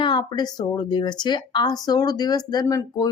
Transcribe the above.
આપણે 16 દિવસ છે. આ 16 દિવસ દરમિયાન કોઈ